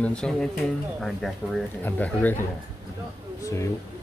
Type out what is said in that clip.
And so? Painting and decorating. And decorating. Yeah. So you.